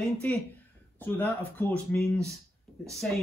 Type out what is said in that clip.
20. So that of course means that sine